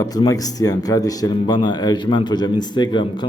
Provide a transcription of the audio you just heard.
Yaptırmak isteyen kardeşlerim bana Ercüment Hocam Instagram